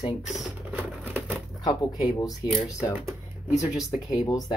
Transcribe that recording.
Sinks, a couple cables here. So these are just the cables that